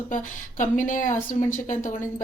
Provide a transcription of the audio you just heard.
ಸ್ವಲ್ಪ ಕಮ್ಮಿನೇ ಹಸಿರು ಮೆಣಸಿನ್ಕಾಯಿ ತೊಗೊಂಡಿದ್ದೀನಿ.